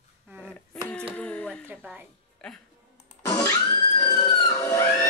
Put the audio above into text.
Fim de lua, trabalho.